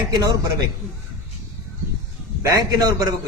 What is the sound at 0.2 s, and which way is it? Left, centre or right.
Speech, right.